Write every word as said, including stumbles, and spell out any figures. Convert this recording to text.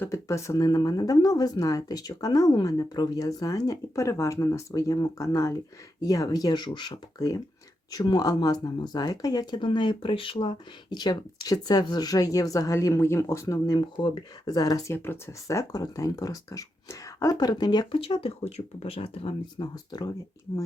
Хто підписаний на мене давно, ви знаєте, що канал у мене про в'язання і переважно на своєму каналі я в'яжу шапки. Чому алмазна мозаїка, як я до неї прийшла, і чи, чи це вже є взагалі моїм основним хобі. Зараз я про це все коротенько розкажу. Але перед тим, як почати, хочу побажати вам міцного здоров'я і миру.